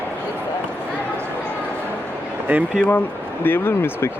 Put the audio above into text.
MP1 diyebilir miyiz peki?